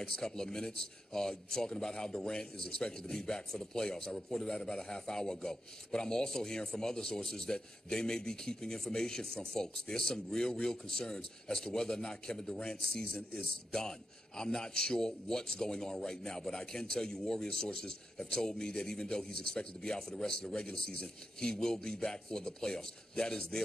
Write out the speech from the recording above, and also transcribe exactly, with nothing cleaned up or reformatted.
Next couple of minutes, uh, talking about how Durant is expected to be back for the playoffs. I reported that about a half hour ago. But I'm also hearing from other sources that they may be keeping information from folks. There's some real, real concerns as to whether or not Kevin Durant's season is done. I'm not sure what's going on right now, but I can tell you Warrior sources have told me that even though he's expected to be out for the rest of the regular season, he will be back for the playoffs. That is their